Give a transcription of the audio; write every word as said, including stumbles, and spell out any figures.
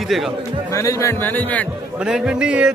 जीतेगा? Management management management नहीं, ये।